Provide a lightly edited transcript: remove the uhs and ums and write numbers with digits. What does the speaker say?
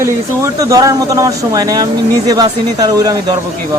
ওর তো ধরার মতন আমার সময় নেই, আমি নিজে বাঁচিনি, তার ওই আমি ধরবো কিভাবে?